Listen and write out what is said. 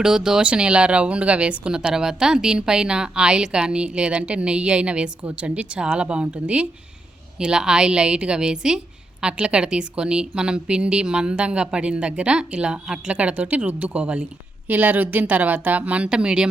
ఇప్పుడు దోశని ఇలా రౌండ్గా వేసుకున్న తర్వాత దీనిపైన ఆయిల్ కానీ లేదంటే నెయ్యి అయినా వేసుకోవచ్చండి, చాలా బాగుంటుంది. ఇలా ఆయిల్ లైట్గా వేసి అట్లకడ తీసుకొని మనం పిండి మందంగా పడిన దగ్గర ఇలా అట్లకడతోటి రుద్దుకోవాలి. ఇలా రుద్దిన తర్వాత మంట మీడియం.